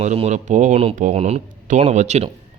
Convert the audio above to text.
மறுமுறை போகணும் போகணும்னு தோண வச்சிடும்.